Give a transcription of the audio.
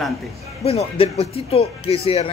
Bueno, del puestito que se arrancó.